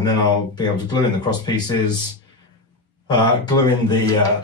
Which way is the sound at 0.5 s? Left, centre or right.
Centre.